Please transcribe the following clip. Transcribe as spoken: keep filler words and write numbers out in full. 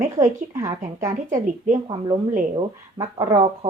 ไม่เคยคิดหาแผนการที่จะหลีกเลี่ยงความล้มเหลว มักรอค